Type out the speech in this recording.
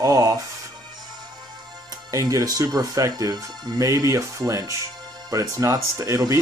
Off and get a super effective, maybe a flinch, but it's not. It'll be